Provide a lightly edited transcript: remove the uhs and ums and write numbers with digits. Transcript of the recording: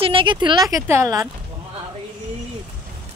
Sini iki dileh ke dalan. Lemari.